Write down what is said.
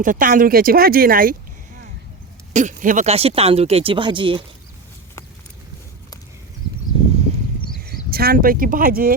तर तांदुळक्याची भाजी आहे ना आई? हे बघ, अशी तांदुळक्याची भाजी आहे, छानपैकी भाजी आहे.